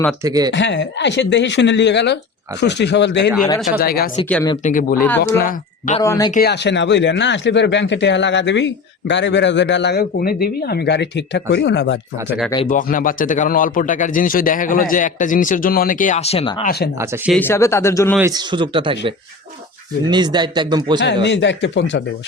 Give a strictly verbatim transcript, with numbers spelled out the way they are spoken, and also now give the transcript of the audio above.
ওনার থেকে। হ্যাঁ, এসে দেখে শুনে নিয়ে গেল, সুষ্ঠু সবল দেখে নিয়ে গেল। আর একটা জায়গা আছে কি আমি আপনাকে বলি, বকনা আর অনেকেই আসে না বুঝলেন, না আসলে পরে ব্যাংকে টাকা লাগা দিবি, গাড়ি বেড়া যেটা লাগে কোনে দিবি, আমি গাড়ি ঠিকঠাক করি ওনা বাদ। আচ্ছা কাকা, এই বকনা বাচ্চাতে কারণ অল্প টাকার জিনিস ওই দেখা গেল যে একটা জিনিসের জন্য অনেকেই আসে না। আসে না। আচ্ছা, সেই হিসাবে তাদের জন্য এই সুযোগটা থাকবে, নিজ দায়িত্ব একদম পৌঁছে দেওয়া। হ্যাঁ, নিজ দায়িত্বে পৌঁছা দেবো।